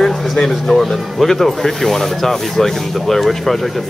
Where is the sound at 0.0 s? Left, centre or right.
Centre.